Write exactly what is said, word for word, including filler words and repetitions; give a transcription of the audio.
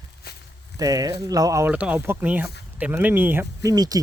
แต่เราเอาเราต้องเอาพวกนี้ครับ แต่มันไม่มีครับ ไม่มีกิ่ง